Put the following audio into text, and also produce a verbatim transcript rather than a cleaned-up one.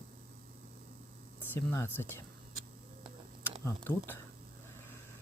сімнадцять. А тут.